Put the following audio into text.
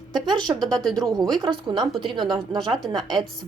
Тепер, щоб додати другу викраску, нам потрібно нажати на Add.